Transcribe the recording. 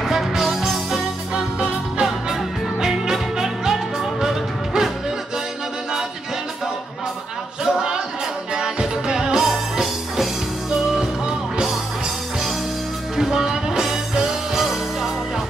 Ain't nothing but trouble gonna love it. Pretty little thing, let me like you candy corn. Mama, I'm so hard to handle now. Yes, I can. So hard. You wanna handle, y'all.